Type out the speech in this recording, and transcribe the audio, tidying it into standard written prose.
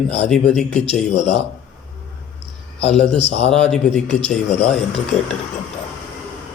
அதிபதிக்கு செய்வதா அல்லது சாராதிபதிக்கு செய்வதா என்று கேட்டிருக்கின்றார்.